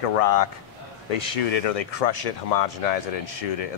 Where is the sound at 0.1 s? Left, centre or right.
Left.